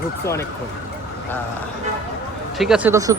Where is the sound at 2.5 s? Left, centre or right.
Centre.